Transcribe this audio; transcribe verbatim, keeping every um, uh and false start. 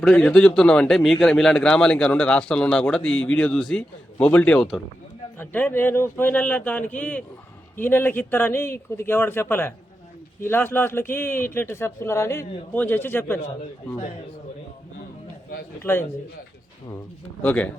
ఇప్పుడు ఇది ఎందుకు చెప్తున్నామంటే మీ గ్రా- మీలాంటి గ్రామాలు ఇంకా ఉండే రాష్ట్రాల్లో ఉన్నా కూడా ఈ వీడియో చూసి మొబిలిటీ అవుతారు. అంటే నేను పోయిన నెల దానికి ఈ నెలకి ఇస్తారని కొద్దిగా ఎవరికి చెప్పలే. ఈ లాస్ట్ లాస్ట్లకి ఇట్లా ఇట్లా చెప్తున్నారని ఫోన్ చేసి చెప్పాను సార్. ఇట్లా అయింది. ఓకే.